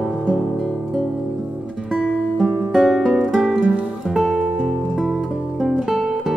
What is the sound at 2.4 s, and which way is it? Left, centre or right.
Music, centre.